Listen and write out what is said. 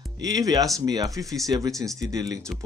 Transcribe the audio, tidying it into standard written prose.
If you ask me, I fit say everything still dey linked to.